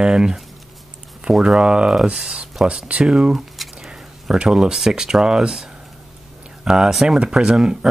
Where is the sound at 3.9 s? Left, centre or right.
Centre.